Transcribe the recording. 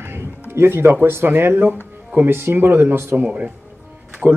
Io ti do questo anello come simbolo del nostro amore. Con